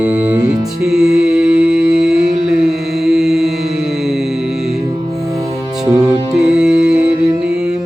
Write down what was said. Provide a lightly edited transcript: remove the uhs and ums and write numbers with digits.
ছুটির।